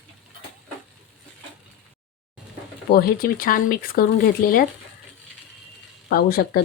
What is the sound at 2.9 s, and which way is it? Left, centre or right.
Speech, left.